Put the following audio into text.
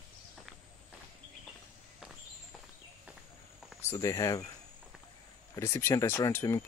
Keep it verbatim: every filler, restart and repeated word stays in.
So they have reception, restaurant, swimming pool.